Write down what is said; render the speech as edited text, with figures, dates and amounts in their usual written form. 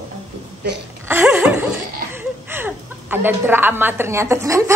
Ada drama ternyata, teman-teman.